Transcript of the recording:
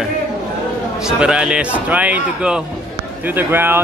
Superales trying to go to the ground.